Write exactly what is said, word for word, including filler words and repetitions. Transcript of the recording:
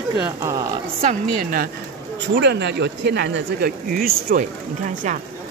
这个呃上面呢，除了呢有天然的这个雨水，你看一下。